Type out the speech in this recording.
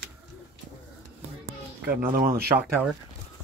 Got another one on the shock tower.